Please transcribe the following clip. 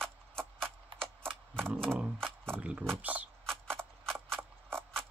Oh, little drops.